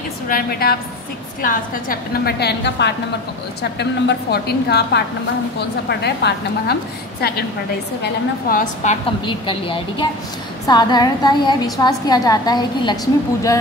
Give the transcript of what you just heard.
Student बेटा, आप 6 class का चैप्टर नंबर 10 का part number, chapter number 14 का पार्ट नंबर हम कौन सा पढ़ रहे हैं? पार्ट नंबर हम सेकंड पढ़ रहे हैं। इससे पहले हमने first part complete कर लिया है, ठीक है। साधारणतः यह विश्वास किया जाता है कि लक्ष्मी पूजन।